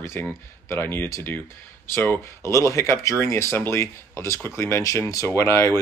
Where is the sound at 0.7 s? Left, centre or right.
Left.